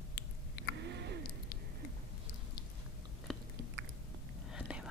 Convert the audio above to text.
Ne.